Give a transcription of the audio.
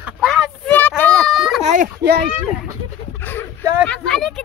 Ay, ay.